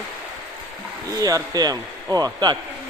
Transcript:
І Артем. О, так.